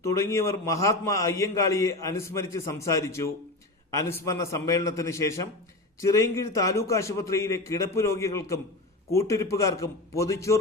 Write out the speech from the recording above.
തുടങ്ങിയവർ മഹാത്മാ അയ്യങ്കാളിയെ അനുസ്മരിച്ച് സംസാരിച്ചു. അനുസ്മരണ സമ്മേളനത്തിന് ശേഷം ചിറയിൻകീഴ് താലൂക്ക് ആശുപത്രിയിലെ കിടപ്പ് രോഗികൾക്കും കൂട്ടിരിപ്പുകാർക്കും പൊതിച്ചോർ.